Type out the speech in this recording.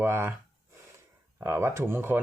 วัตถุมงคล